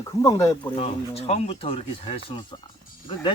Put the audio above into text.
금방 다 해버려. 처음부터 그렇게 잘할 수는 없어. 내.